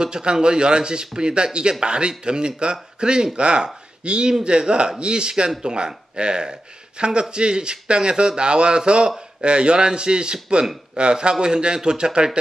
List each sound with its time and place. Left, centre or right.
0.0 s speech: right